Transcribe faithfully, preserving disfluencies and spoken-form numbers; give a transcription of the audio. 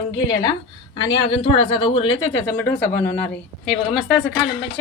गेलेला आणि अजून थोडासा आता उरले तर त्याचा मी डोसा बनवणार आहे. हे बघा, मस्त असं खालून पण.